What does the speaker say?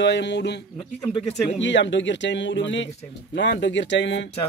E muɗum. No ƴiiƴam dogirta e mum. No ƴiiƴam dogirta e muɗum ni. Noon dogirta e mum.